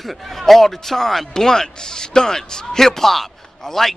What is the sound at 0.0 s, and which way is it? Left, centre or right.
Speech, centre.